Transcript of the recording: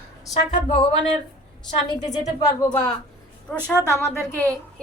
সাক্ষাৎ ভগবানের সান্নিধ্যে যেতে পারবো বা প্রসাদ আমাদেরকে।